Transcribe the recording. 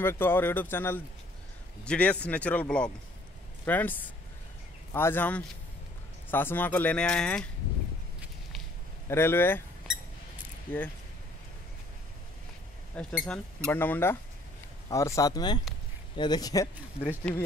Back to our YouTube channel GDS natural blog. Friends, आज हम सासू माँ को लेने आए हैं रेलवे ये स्टेशन बंडामुंडा, और साथ में ये देखिए दृष्टि भी।